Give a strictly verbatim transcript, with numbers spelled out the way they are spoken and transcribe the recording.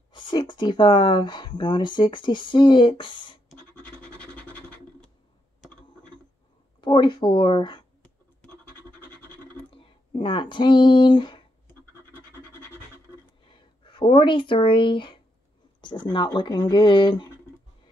sixty-five, got a sixty-six, forty-four, nineteen, forty-three. This is not looking good.